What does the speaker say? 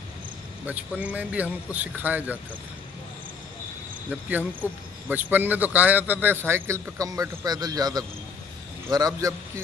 बचपन में भी हमको सिखाया जाता था, जबकि हमको बचपन में तो कहा जाता था साइकिल पे कम बैठो, पैदल ज़्यादा घूमो। अगर अब जबकि।